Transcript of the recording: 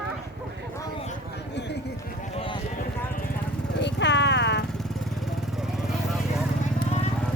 ดีค่ะ